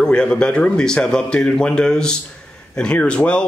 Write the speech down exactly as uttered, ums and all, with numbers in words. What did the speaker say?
We have a bedroom. These have updated windows and here as well.